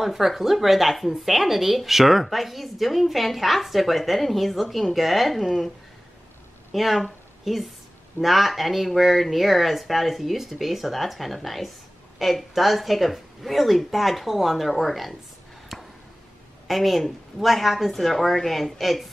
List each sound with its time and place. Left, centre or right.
0.0 s a woman's voice: centre
6.7 s a woman's voice: centre
15.7 s a sound: centre
16.6 s a woman's voice: centre